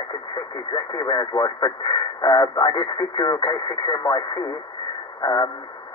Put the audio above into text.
And check exactly when it was, but I did speak to K6MYC.